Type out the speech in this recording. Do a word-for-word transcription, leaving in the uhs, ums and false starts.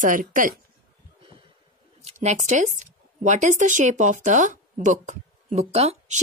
Circle. Next is, what is the shape of the book? Book का।